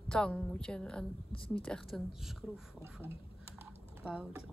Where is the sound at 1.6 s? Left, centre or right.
Centre.